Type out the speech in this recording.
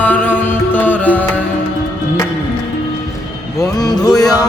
অন্তরায়। বন্ধু।